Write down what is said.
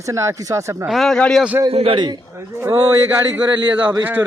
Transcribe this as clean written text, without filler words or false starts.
না আর কিছু আছে আপনার? হ্যাঁ, গাড়ি আছে। কোন গাড়ি? ও, এই গাড়ি করে নিয়ে যাওয়া হবে।